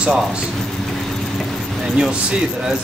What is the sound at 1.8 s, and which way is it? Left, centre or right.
Speech, centre.